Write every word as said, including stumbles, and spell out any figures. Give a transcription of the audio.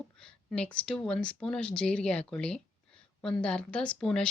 Next ಒಂದು ಸ್ಪೂನಷ್ಟು ಜೀರಿಗೆ ಹಾಕ್ಕೊಳ್ಳಿ, ಒಂದು ಅರ್ಧ ಸ್ಪೂನಷ್ಟು.